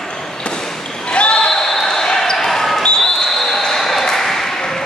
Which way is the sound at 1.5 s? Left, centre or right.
Centre.